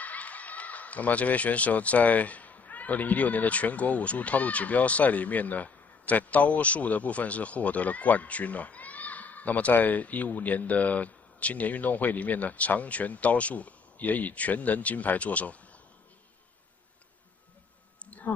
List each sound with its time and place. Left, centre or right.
0.0 s speech: left